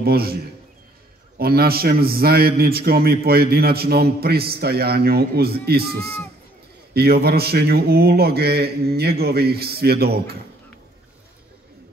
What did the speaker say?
Božje, o našem zajedničkom i pojedinačnom pristajanju uz Isusa i o vršenju uloge njegovih svjedoka.